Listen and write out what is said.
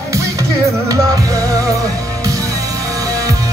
We can love her.